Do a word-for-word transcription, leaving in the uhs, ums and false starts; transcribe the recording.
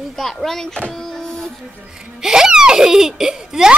We got running shoes. Hey!